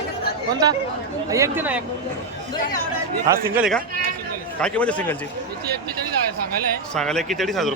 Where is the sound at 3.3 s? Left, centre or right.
Centre.